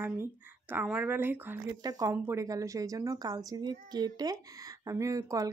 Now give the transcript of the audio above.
আমি। তো আমার বেলায় কলগেটটা কম পড়ে গেল, সেই জন্য কাউচি দিয়ে কেটে আমি ওই।